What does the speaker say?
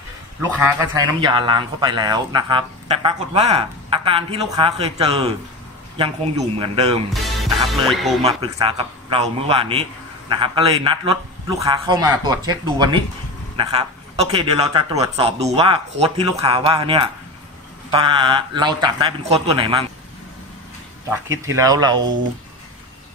ลูกค้าก็ใช้น้ำยาล้างเข้าไปแล้วนะครับ แต่ปรากฏว่าอาการที่ลูกค้าเคยเจอ ยังคงอยู่เหมือนเดิมนะครับ เลยโทรมาปรึกษากับเราเมื่อวานนี้นะครับ ก็เลยนัดรถลูกค้าเข้ามาตรวจเช็คดูวันนี้นะครับ โอเค เดี๋ยวเราจะตรวจสอบดูว่าโค้ดที่ลูกค้าว่าเนี่ย เราจับได้เป็นโค้ดตัวไหนมั่ง จากคลิปที่แล้วเรา